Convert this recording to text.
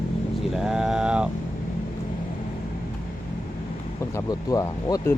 จังซี่แล้ว คนขับรถทัวร์โอ้ตื่น